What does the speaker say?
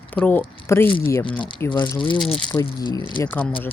Про приємну і важливу подію, яка може.